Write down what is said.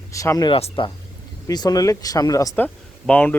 সামনে রাস্তা, পিছনে লেক, সামনে রাস্তা, বাউন্ডারি।